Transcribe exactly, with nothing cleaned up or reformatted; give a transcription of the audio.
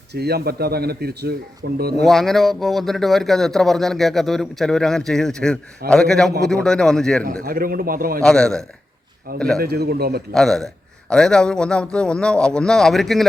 ചെയ്യാൻ പറ്റാതെ അങ്ങനെ തിരിച്ച് കൊണ്ടുവന്ന് ഓ, അങ്ങനെ ഒന്ന് രണ്ട് പേർക്ക് അത് എത്ര പറഞ്ഞാലും കേൾക്കാത്തവർ ചിലവർ അങ്ങനെ ചെയ്ത് ചെയ്ത് അതൊക്കെ ഞങ്ങൾക്ക് ബുദ്ധിമുട്ട് തന്നെ വന്ന് ചേരുന്നുണ്ട്. ആഗ്രഹം കൊണ്ട് മാത്രമായി അതെ അതെ. അത് മെയിൻറ്റെയിൻ ചെയ്ത് കൊണ്ടുപോകാൻ പറ്റില്ല. അതെ അതെ. അതായത് അവർ ഒന്നാമത്തത് ഒന്ന് ഒന്ന് അവർക്കെങ്കിലും.